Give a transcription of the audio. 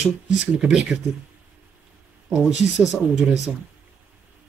Heshiiska ma ka bixi kartid oo heshiiskaas ugu jiraysaa.